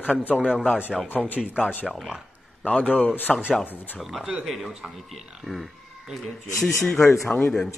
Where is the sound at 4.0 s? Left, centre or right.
Centre.